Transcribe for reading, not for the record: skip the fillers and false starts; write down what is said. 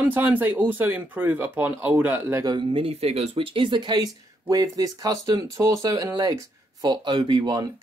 Sometimes they also improve upon older LEGO minifigures, which is the case with this custom torso and legs for Obi-Wan.